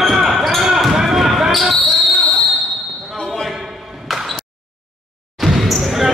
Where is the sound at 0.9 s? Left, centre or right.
Centre.